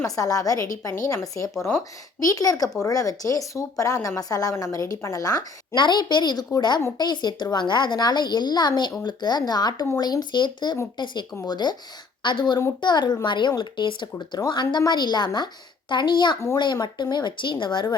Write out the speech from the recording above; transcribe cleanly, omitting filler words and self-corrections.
மசாலாவை ரெடி பண்ணி நம்ம செய்ய போகிறோம். வீட்டில் இருக்க பொருளை வச்சே சூப்பராக அந்த மசாலாவை நம்ம ரெடி பண்ணலாம். நிறைய பேர் இது கூட முட்டையை சேர்த்துருவாங்க. அதனால் எல்லாமே உங்களுக்கு அந்த ஆட்டு மூளையும் சேர்த்து முட்டை சேர்க்கும்போது அது ஒரு முட்டை வறுவல் மாதிரியே உங்களுக்கு டேஸ்ட்டை கொடுத்துரும். அந்த மாதிரி இல்லாமல் தனியாக மூளையை மட்டுமே வச்சு இந்த வறுவலை.